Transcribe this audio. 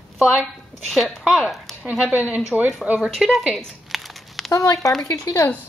Flagship product and have been enjoyed for over 2 decades. Something like barbecue Cheetos.